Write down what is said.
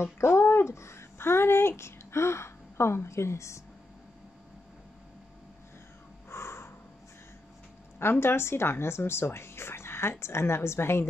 My god, panic. Oh my goodness. I'm Darcy Darkness, I'm sorry for that. And that was behind.